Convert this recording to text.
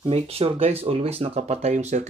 Make sure guys, always nakapatay yung circuit.